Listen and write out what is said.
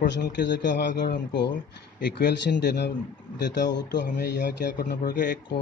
Proportional की जगह अगर हमको इक्वल साइन देता हो तो हमें यह क्या करना पड़ेगा, एक।